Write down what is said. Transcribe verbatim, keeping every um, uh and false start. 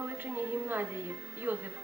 Галичині гімназії Йозеф.